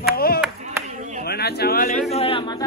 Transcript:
Buena, chavales, esto era matar.